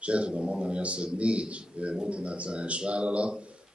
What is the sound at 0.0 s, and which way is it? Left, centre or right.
Speech, right.